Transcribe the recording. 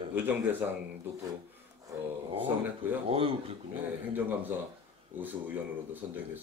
의정대상도 또 수상을 했고요. 어유 그랬군요. 네, 행정감사 우수 의원으로도 선정됐습니다.